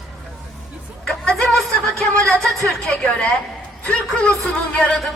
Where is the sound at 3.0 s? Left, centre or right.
Left.